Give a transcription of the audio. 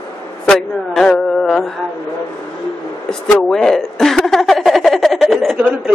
It's like, No, I love you. It's still wet. It's gonna be.